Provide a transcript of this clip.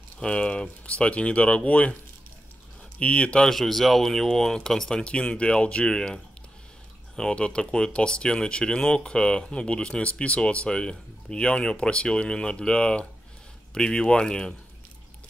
Кстати, недорогой. И также взял у него Константин де Алджирия. Вот это такой толстенный черенок. Ну, буду с ним списываться. Я у него просил именно для прививания.